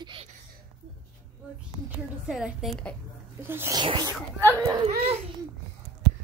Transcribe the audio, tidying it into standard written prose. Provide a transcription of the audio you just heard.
Look, he turned his head, I think.